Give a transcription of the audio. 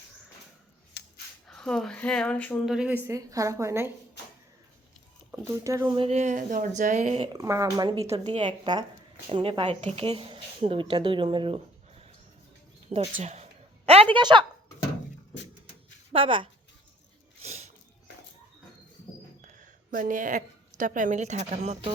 ও হ্যাঁ, অনেক সুন্দরই হয়েছে, খারাপ হয় নাই। দুইটা রুমের দরজায় মানে ভিতর দিয়ে একটা, এমনি বাইরে থেকে দুইটা, দুই রুমের দরজা। এদিকে আসো বাবা। মানে একটা ফ্যামিলি থাকার মতো।